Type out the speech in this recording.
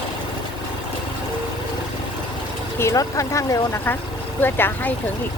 ขี่รถค่อนข้างเร็วนะคะ เพื่อจะให้ถึงอีก